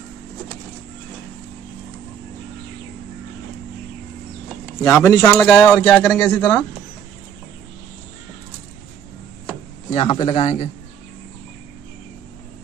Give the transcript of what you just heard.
यहाँ पे निशान लगाया और क्या करेंगे, इसी तरह यहाँ पे लगाएंगे।